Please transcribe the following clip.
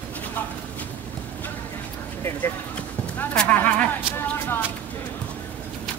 はいはいはい。